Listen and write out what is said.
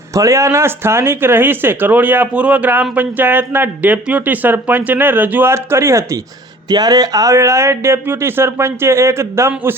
ફળિયાના સ્થાનિક રહીશે કરોડિયા પૂર્વ ગ્રામ પંચાયતના ડેપ્યુટી સરપંચને રજૂઆત કરી હતી, ત્યારે આ વેળાએ ડેપ્યુટી સરપંચે એકદમ.